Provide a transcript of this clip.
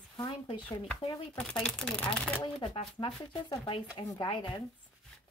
Time, please show me clearly, precisely, and accurately the best messages, advice, and guidance.